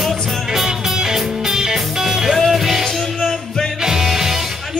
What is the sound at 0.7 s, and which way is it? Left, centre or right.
Music, right.